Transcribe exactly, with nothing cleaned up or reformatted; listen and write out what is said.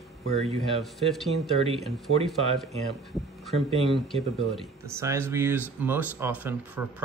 where you have fifteen, thirty, and forty-five amp crimping capability. The size we use most often for